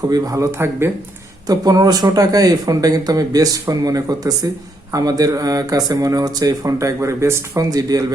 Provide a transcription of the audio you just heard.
খুবই ভালো থাকবে। তো 1500 টাকায় এই ফোনটা কিন্তু আমি বেস্ট ফোন মনে করতেছি। আমাদের কাছে মনে হচ্ছে এই ফোনটা একবারে best phone. GDL.